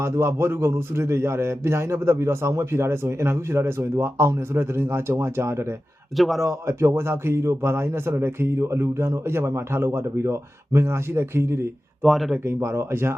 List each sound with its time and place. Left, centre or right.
0.0 s a man's voice: right
6.1 s speech: centre
6.4 s a man's voice: right
12.0 s speech: centre
12.5 s speech: right